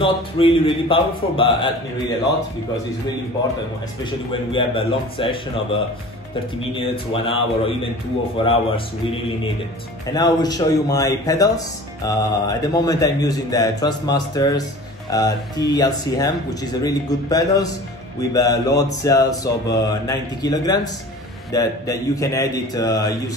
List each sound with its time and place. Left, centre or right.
0.0 s speech: centre
4.0 s speech: centre
6.8 s speech: centre
10.1 s speech: centre